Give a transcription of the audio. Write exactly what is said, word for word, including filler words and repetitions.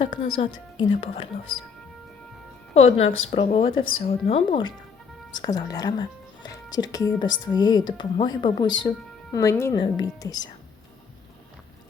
Так назад і не повернувся. Однак спробувати все одно можна, сказав Ляреме. Тільки без твоєї допомоги, бабусю, мені не обійтися.